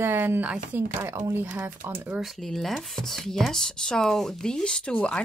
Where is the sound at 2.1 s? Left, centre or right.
Centre.